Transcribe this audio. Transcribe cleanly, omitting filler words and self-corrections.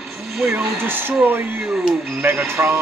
We'll destroy you, Megatron.